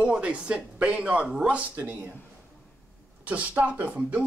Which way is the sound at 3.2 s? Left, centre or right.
Right.